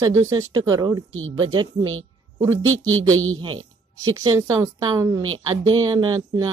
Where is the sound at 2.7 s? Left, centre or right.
Right.